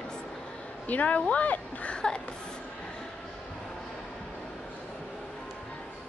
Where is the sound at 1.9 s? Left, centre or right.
Left.